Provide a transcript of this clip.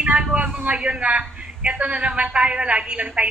Ginagawa mo ngayon na eto na naman tayo, lagi lang tayo.